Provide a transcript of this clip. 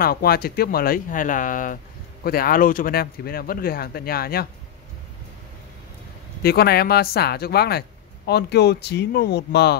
Nào qua trực tiếp mà lấy hay là có thể alo cho bên em thì bên em vẫn gửi hàng tận nhà nhá. Thì con này em xả cho các bác này, Onkyo 91M.